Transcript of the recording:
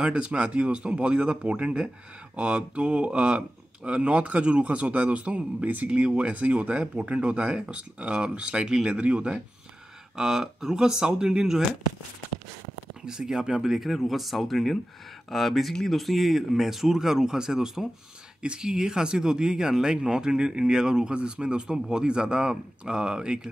इसमें आती है दोस्तों, बहुत ही ज़्यादा पोटेंट है। और तो नॉर्थ का जो रूखस होता है दोस्तों बेसिकली वो ऐसे ही होता है, पोटेंट होता है, स्लाइटली लेदरी होता है। रूखस साउथ इंडियन जो है, जैसे कि आप यहाँ पे देख रहे हैं रूखस south Indian, basically दोस्तों ये मैसूर का रूखस है दोस्तों। इसकी ये खासियत होती है कि अनलाइक नॉर्थ इंडिया का रूखस, इसमें दोस्तों बहुत ही ज़्यादा एक